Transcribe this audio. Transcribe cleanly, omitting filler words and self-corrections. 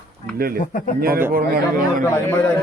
ഇല്ലല്ലേ. ഇങ്ങനെ.